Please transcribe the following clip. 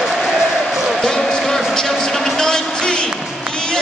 Goal scorer for Chelsea, number 19.